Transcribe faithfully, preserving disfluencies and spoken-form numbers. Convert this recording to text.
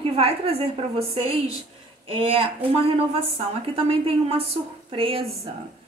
Que vai trazer para vocês é uma renovação. Aqui também tem uma surpresa.